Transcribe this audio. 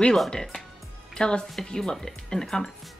We loved it. Tell us if you loved it in the comments.